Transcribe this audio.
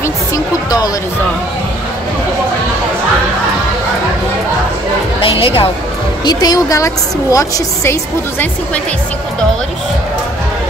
25 dólares, ó. Bem legal. E tem o Galaxy Watch 6 por 255 dólares.